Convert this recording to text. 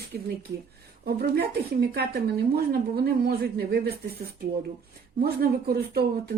Шкідники. Обробляти хімікатами не можна, бо вони можуть не вивестися з плоду. Можна використовувати.